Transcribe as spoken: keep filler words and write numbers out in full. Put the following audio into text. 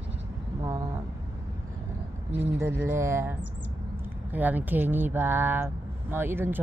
뭐 민들레, 그 다음에 괭이밥, 뭐 이런.